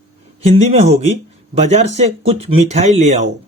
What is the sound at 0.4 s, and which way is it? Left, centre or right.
Speech, right.